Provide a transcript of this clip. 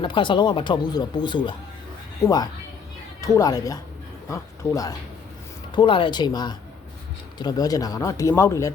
နှစ်ဖက်စလုံးကမထွက်ဘူးဆိုတော့ပိုဆိုးတာ။ဥပမာထိုးလာတယ်ဗျာနော်ထိုးလာတယ်ထိုးလာတဲ့အချိန်မှာကျွန်တော်ပြောချင်တာကနော်ဒီအမောက်တွေလည်း။